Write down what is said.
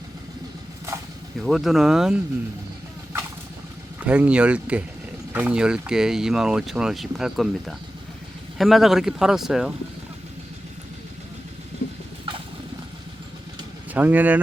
이 호두는 110개, 110개 25,000원씩 팔 겁니다. 해마다 그렇게 팔았어요. 작년에는.